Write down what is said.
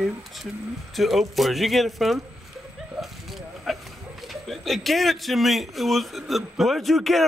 To open. Where'd you get it from? They gave it to me. It was the. Where'd you get it?